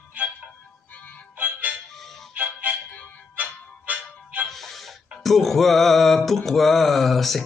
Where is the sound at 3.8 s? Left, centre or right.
Right.